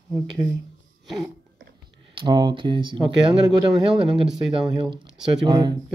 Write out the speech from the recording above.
Okay. Oh, okay. Okay, I'm gonna go downhill and I'm gonna stay downhill. So if you want